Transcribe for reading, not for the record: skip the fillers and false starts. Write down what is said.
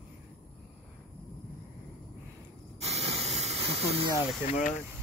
So near the camera.